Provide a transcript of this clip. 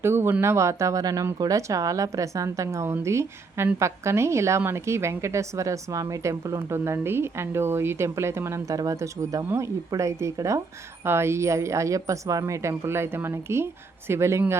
ఉన్న వాతావరణం కూడా చాలా ప్రశాంతంగా ఉంది. అండ్ పక్కనే ఇలా మనకి వెంకటేశ్వర స్వామి టెంపుల్ ఉంటుందండి. అండ్ ఈ టెంపుల్ అయితే మనం తర్వాత చూద్దాము. ఇప్పుడైతే ఇక్కడ ఈ అయ్యప్ప స్వామి టెంపుల్ అయితే మనకి శివలింగ.